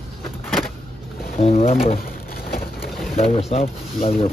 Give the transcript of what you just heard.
And remember, love yourself, love your